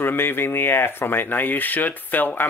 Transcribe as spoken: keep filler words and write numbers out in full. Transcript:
Removing the air from it. Now you should fill and